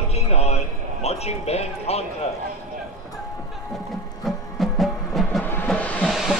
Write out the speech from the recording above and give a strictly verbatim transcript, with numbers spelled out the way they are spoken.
Twenty-nine Marching Band Contest.